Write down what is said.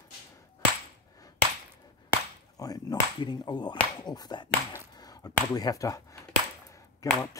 I am not getting a lot off that now. I'd probably have to go up.